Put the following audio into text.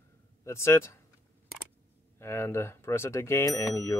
That's it. And press it again and you